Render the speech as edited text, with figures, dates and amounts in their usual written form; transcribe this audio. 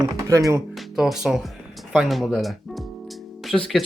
Premium to są fajne modele. Wszystkie.